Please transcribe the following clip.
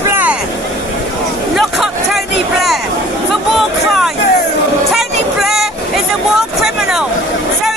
Blair. Look up Tony Blair for war crimes. Tony Blair is a war criminal. So